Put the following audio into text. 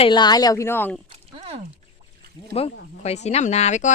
ได้หลายแล้วพี่น้อง เบิ่งข่อยสินำนาไปก่อน.